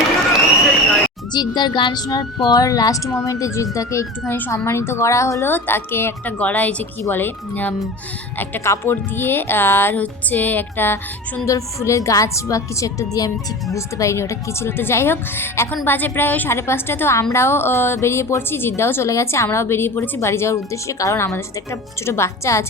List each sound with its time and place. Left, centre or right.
1.3 s speech: left
4.3 s speech: left
4.5 s speech: left
5.5 s speech: left
6.4 s speech: centre
8.6 s speech: left
11.4 s speech: left